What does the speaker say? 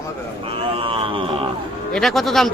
এটা কত দাম?